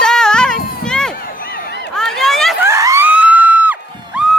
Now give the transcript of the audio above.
아이씨! 아니야, 아니야!